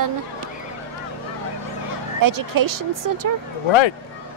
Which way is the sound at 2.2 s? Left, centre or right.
Right.